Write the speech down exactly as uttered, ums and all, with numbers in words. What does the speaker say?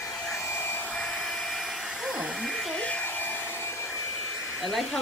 Oh, okay. I like how